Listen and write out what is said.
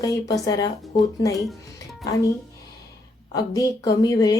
काही पसारा होत नाही आणि अगदी कमी वेळेत.